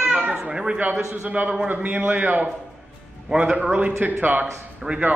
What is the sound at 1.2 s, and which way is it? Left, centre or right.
A man's voice, right.